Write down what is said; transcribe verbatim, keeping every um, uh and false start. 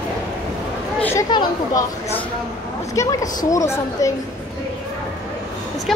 Check out Uncle Buck's. Let's get like a sword or something. Let's get